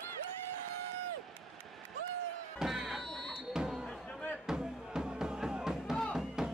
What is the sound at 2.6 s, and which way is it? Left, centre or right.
Music, centre.